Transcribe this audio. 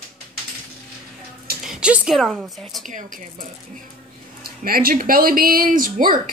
Just get on with it. Okay, but magic belly beans work.